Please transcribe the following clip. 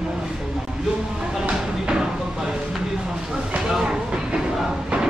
Dito, ma'am. Yung mga tanong hindi pa nakapagbayad, hindi naman po.